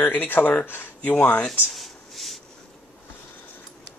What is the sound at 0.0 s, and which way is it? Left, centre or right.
Speech, left.